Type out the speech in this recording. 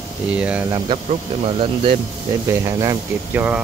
Thì làm gấp rút để mà lên đêm để về Hà Nam kịp cho.